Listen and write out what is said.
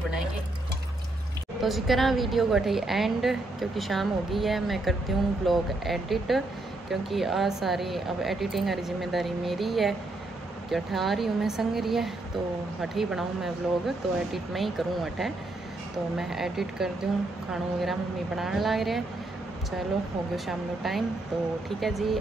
बनाएंगे। तो जी करा वीडियो को अठे एंड, क्योंकि शाम हो गई है। मैं करती हूँ व्लॉग एडिट, क्योंकि आज सारी अब एडिटिंग वाली जिम्मेदारी मेरी है। कि अठे आ रही हूँ मैं संगरिया, तो अठे ही बनाऊँ मैं व्लॉग, तो एडिट मैं ही करूँ अठे। तो मैं एडिट कर दूँ, खाणो वगैरह मम्मी बनाने लग रहे हैं। चलो, हो गयो शाम को टाइम, तो ठीक है जी।